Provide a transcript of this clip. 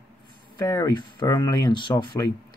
very firmly and softly.